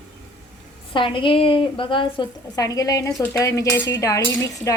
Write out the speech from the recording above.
सांडगे बघा, सांडगेला आहे ना स्वतः म्हणजे अशी डाळी, मिक्स डाळी.